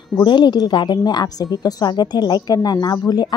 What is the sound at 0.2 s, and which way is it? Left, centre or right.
A woman's voice, left.